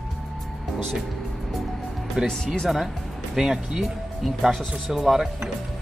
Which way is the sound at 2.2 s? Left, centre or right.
Centre.